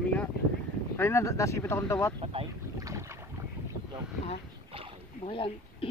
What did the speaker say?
Nga. Kaya na nasipit akong dawat. Patay. Ha? Buhayan.